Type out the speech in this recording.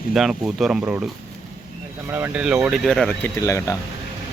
ഇതാണ് കൂത്തുപറമ്പ് റോഡ്. നമ്മുടെ വണ്ടിയുടെ ലോഡ് ഇതുവരെ ഇറക്കിയിട്ടില്ല കേട്ടോ.